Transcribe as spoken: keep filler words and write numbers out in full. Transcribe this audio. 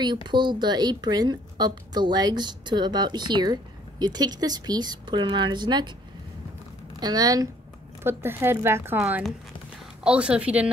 You pull the apron up the legs to about here. You take this piece, put it around his neck, and then put the head back on. Also, if you didn't